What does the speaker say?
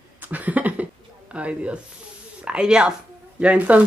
Ay, Dios. Ay, Dios. Ya, entonces.